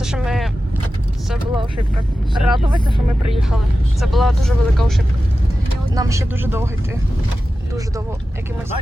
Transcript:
Що ми. Це була ошибка. Радуватися, що ми приїхали. Це була дуже велика ошибка. Нам ще дуже довго йти. Дуже довго. Якимось.